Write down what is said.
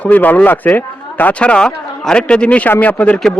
খুবই ভালো লাগছে। তাছাড়া আরেকটা জিনিস আমি আপনাদেরকে।